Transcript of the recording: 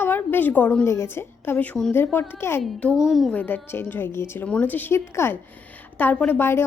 আবার বেশ গরম লেগেছে, তবে সন্ধ্যের পর থেকে একদম ওয়েদার চেঞ্জ হয়ে গিয়েছিলো, মনে হচ্ছে শীতকাল। তারপরে বাইরে।